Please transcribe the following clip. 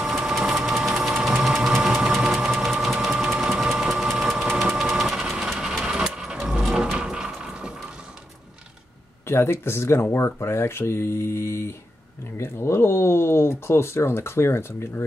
Yeah, I think this is going to work, but I'm getting a little close there on the clearance. I'm getting ready.